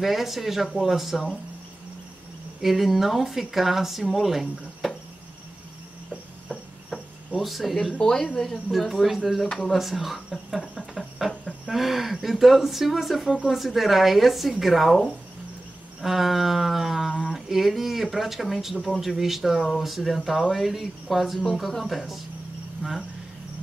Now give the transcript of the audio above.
Tivesse ejaculação, ele não ficasse molenga. Ou seja, depois da ejaculação. Depois da ejaculação. Então, se você for considerar esse grau, ele praticamente do ponto de vista ocidental, ele quase nunca acontece, né?